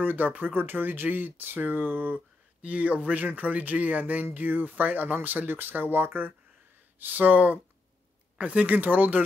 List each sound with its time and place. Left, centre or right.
0.0 s speech: right
2.6 s speech: right